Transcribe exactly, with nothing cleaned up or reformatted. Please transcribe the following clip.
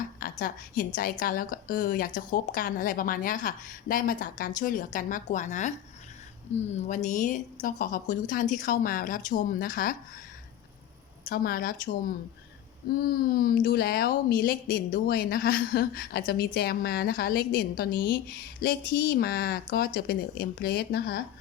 อาจจะเห็นใจกันแล้วก็เอออยากจะคบกันอะไรประมาณนี้ค่ะ ได้มาจากการช่วยเหลือกันมากกว่านะ อืมวันนี้ก็ขอขอบคุณทุกท่านที่เข้ามารับชมนะคะ เข้ามารับชม อืมดูแล้วมีเลขเด่นด้วยนะคะ อาจจะมีแจมมานะคะ เลขเด่นตอนนี้เลขที่มาก็จะเป็น Empress นะคะ